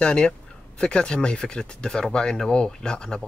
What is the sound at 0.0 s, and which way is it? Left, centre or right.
Speech, centre.